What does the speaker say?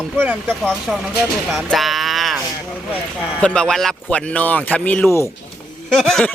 ผู้นำเจ้าของช่องน้ำเลือดลูกหลาน จ้า เพิ่นบอกว่ารับขวัญน้องถ้ามีลูก